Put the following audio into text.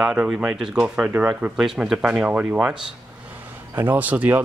That, or we might just go for a direct replacement depending on what he wants. And also the other